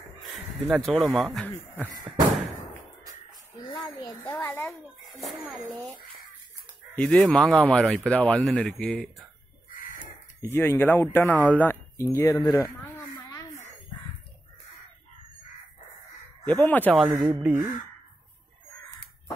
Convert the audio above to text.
இது என்ன சோளமா? இது மாங்காய் மரம், இப்போதான் வளர்ந்துன்னு இருக்கு. ஐயோ இங்கெல்லாம் விட்டா நான் அவள் தான் இங்கேயே இருந்துடுவேன். எப்போ மச்சான் வாழ்ந்தது இப்படி?